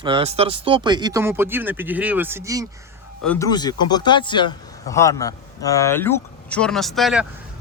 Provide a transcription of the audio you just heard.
Старт-стопи і тому подібне, підігріви сидінь. Друзі, комплектація гарна. Люк, чорна стеля.